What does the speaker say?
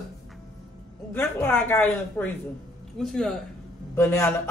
Guess what I got in the freezer? What you got? Banana.